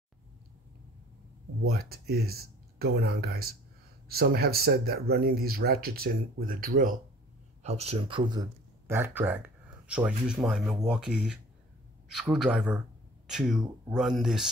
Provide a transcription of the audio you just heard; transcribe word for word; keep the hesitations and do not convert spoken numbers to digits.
What is going on, guys? Some have said that running these ratchets in with a drill helps to improve the back drag. So I used my Milwaukee screwdriver to run this.